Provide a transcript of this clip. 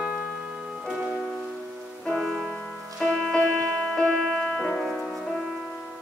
(no speech)